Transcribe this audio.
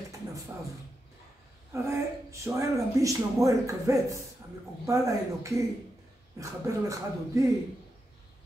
כנפיו. הרי שואל רבי שלמה אלקבץ, המקובל האלוקי, מחבר לך דודי.